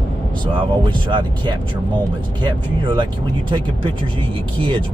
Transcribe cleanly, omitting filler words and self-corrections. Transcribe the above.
So I've always tried to capture moments. Capture, you know, like when you're taking pictures of your kids.